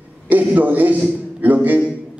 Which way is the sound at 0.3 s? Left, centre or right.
Right.